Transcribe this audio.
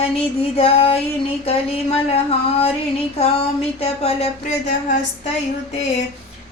నిధిదాయిని కలిమలహారిణి కామిత ఫలప్రద హస్తయుతే.